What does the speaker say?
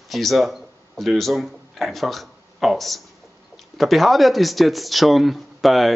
dieser Lösung einfach aus. Der pH-Wert ist jetzt schon bei